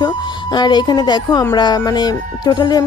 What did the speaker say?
আর এখানে দেখো আমরা মানে টোটালি আমি